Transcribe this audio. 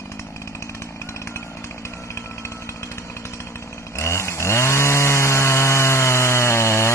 (no speech)